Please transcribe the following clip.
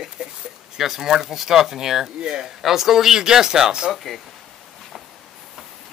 He's got some wonderful stuff in here. Yeah. Now let's go look at your guest house. Okay.